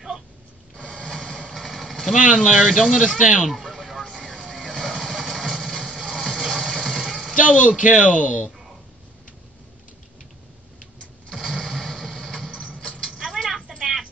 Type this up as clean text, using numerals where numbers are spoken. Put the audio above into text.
Come on, Larry, don't let us down. Double kill! I went off the map.